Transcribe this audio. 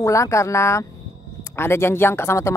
Pulang karena ada janjian ka sama teman.